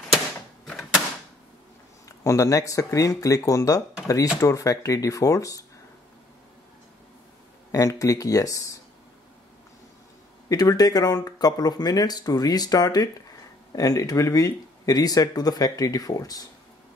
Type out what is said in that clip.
On the next screen, click on the Restore Factory Defaults and click yes. It will take around couple of minutes to restart it and it will be reset to the factory defaults.